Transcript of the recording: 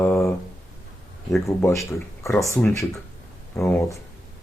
Як ви бачите, красунчик. От.